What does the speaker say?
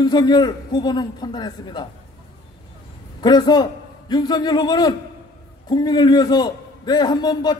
윤석열 후보는 판단했습니다. 그래서 윤석열 후보는 국민을 위해서 내 한 몸.